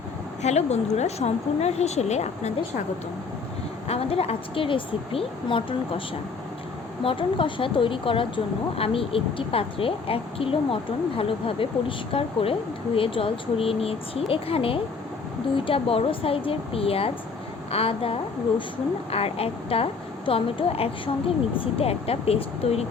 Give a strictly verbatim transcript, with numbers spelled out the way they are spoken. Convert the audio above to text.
Hello বন্ধুরা, সম্পূর্ণার হেসেলে আপনাদের স্বাগতম। আমাদের আজকের রেসিপি মটন কষা। মটন কষা তৈরি করার জন্য আমি একটি পাত্রে এক কিলো মটন ভালোভাবে পরিষ্কার করে ধুয়ে জল ছড়িয়ে নিয়েছি। এখানে দুইটা বড় সাইজের পেঁয়াজ, আদা, রসুন আর একটা টমেটো একসঙ্গে মিক্সিতে একটা পেস্ট তৈরি।